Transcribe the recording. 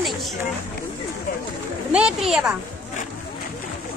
Дмитрієва.